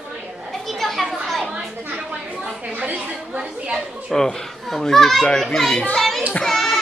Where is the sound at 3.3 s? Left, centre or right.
Centre.